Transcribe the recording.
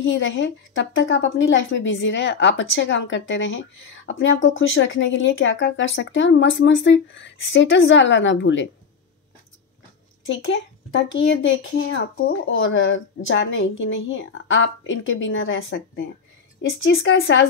ही रहे। तब तक आप अपनी लाइफ में बिजी रहे, आप अच्छे काम करते रहें, अपने आप को खुश रखने के लिए क्या क्या कर सकते हैं और मस्त मस्त स्टेटस डालना ना भूलें, ठीक है, ताकि ये देखें आपको और जानें कि नहीं आप इनके बिना रह सकते हैं। इस चीज़ का एहसास।